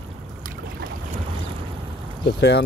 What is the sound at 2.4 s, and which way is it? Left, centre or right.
Speech, left.